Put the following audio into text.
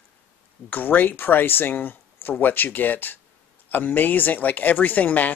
Great pricing for what you get. Amazing, like everything matches.